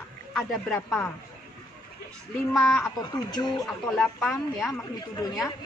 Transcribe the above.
Ada berapa? 5 atau 7 atau 8 ya magnitudonya.